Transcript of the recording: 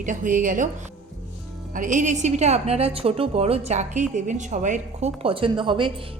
এটা হয়ে গেল। আর এই রেসিপিটা আপনারা ছোট বড় যাকেই দেবেন সবাইয়ের খুব পছন্দ হবে।